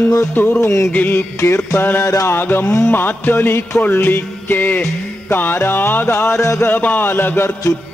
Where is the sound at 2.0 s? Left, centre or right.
Left.